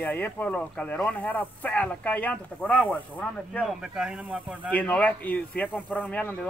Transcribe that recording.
Y ahí por los calderones era fea la calle antes, ¿te acordás, güey? Esos grandes piedras. No, hombre, casi no me voy a acordar. Y no ves, y fui a comprar miel donde